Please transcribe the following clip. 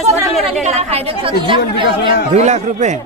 जीवन विकासमा 2 लाख रुपियाँ।